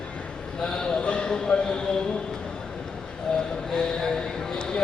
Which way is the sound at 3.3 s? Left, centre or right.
Left.